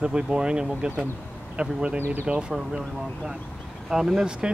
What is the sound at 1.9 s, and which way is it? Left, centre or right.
Speech, right.